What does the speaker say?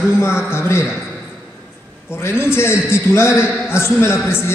Ruma Cabrera. Por renuncia del titular, asume la presidencia.